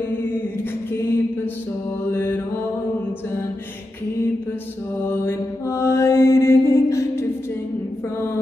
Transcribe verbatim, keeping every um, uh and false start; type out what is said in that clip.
Keep us all at odds and keep us all in hiding, drifting from.